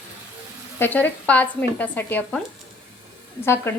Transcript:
त्याच्यावर एक 5 मिनटासाठी आपण झाकण.